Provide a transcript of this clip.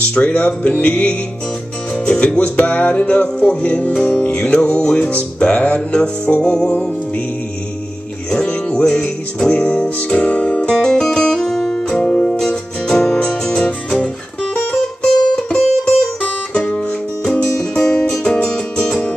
Straight up and neat. If it was bad enough for him, you know it's bad enough for me. Hemingway's whiskey.